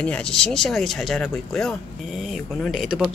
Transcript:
아주 싱싱하게 잘 자라고 있고요. 네, 이거는 레드법.